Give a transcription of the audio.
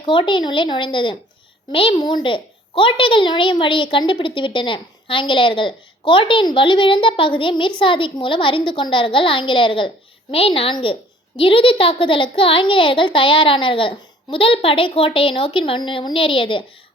கோட்டையினுள்ளே நுழைந்தது. மே 3 கோட்டைகள் நுழையும் வழியை கண்டுபிடித்து விட்டன ஆங்கிலேயர்கள். கோட்டையின் வலுவிழந்த பகுதியை மிர் சாதிக் மூலம் அறிந்து கொண்டார்கள் ஆங்கிலேயர்கள். மே 4 இறுதி தாக்குதலுக்கு ஆங்கிலேயர்கள் தயாரானார்கள். முதல் படை கோட்டையை நோக்கி முன்னேறியது.